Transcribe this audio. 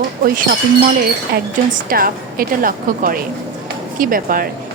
ওই শপিং মলের একজন স্টাফ এটা লক্ষ্য করে, কি ব্যাপার?